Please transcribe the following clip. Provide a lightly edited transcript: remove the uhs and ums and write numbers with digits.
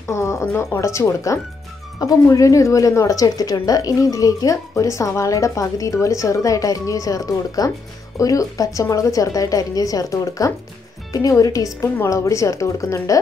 ഒന്ന് ഉടച്ചു കൊടുക്കാം. അപ്പോൾ മുഴുവനും ഇതുപോലെ ഒന്ന് ഉടച്ചെടുത്തിട്ടുണ്ട്. ഇനി ഇതിലേക്ക് ഒരു സവാളയുടെ പകുതി ഇതുപോലെ ചെറുതായിട്ട് അരിഞ്ഞ് ചേർത്ത് കൊടുക്കാം. ഒരു പച്ചമുളക് ചെറുതായിട്ട് അരിഞ്ഞ് ചേർത്ത് കൊടുക്കാം. പിന്നെ 1 ടീസ്പൂൺ മുളക് പൊടി ചേർത്ത് കൊടുക്കുന്നുണ്ട്.